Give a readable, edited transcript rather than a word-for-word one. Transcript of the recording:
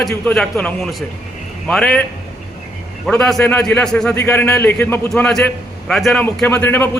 જીવતો જાગતો નમૂનો છે. મારે વડોદરા શહેરના જિલ્લા શિક્ષણ અધિકારીને લેખિતમાં પૂછવાના છે, રાજ્યના મુખ્યમંત્રીને પણ.